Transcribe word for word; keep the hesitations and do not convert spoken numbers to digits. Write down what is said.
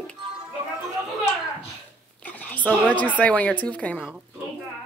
So what'd you say when your tooth came out?